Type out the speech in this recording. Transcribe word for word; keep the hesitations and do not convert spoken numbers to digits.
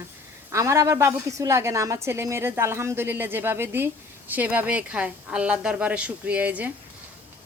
আমার আবার বাবু কিছু লাগে না, আমার ছেলে মেয়েরা আলহামদুলিল্লাহ যেভাবে দিই সেভাবে খায়, আল্লাহর দরবারে শুক্রিয়া। এই যে।